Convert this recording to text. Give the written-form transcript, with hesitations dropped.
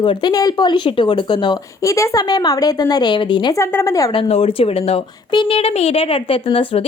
കൊടുത്ത് nail polish ഇട്ട് കൊടുക്കുന്നു. ഇതേ സമയം അവിടെ എത്തുന്ന രേവതിനെ ചന്ദ്രമതി അവിടെ നിന്ന് ഓടിച്ചു വിടുന്നു. പിന്നീട് മീരയുടെ അടുത്ത് എത്തുന്ന ശ്രുതി